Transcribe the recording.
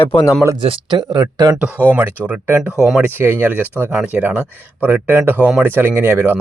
ഇപ്പോൾ നമ്മൾ just return to home അടിച്ചു. Return to home അടിച്ച് കഴിഞ്ഞാൽ ജസ്റ്റ് ഒന്ന് കാണിച്ചു തരാണ്. അപ്പോൾ return to home അടിച്ചാൽ ഇങ്ങനെയാണ് വരിക.